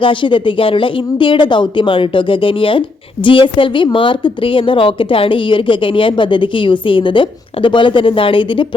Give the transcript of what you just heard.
ആകാശത്തെത്തിക്കാനുള്ള ഇന്ത്യയുടെ ദൗത്യമാണ് കേട്ടോ ഗഗൻയാൻ. GSLV Mark 3 എന്ന റോക്കറ്റാണ് ഈ ഒരു ഗഗൻയാൻ പദ്ധതിക്ക് യൂസ് ചെയ്യുന്നത്. അതുപോലെ തന്നെ എന്താണ് ഇതിന്റെ